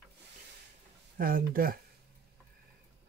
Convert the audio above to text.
And